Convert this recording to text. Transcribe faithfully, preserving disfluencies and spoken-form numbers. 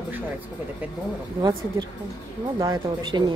Шарить, сколько это, пять долларов? двадцать дирхам. Ну да, это вообще не.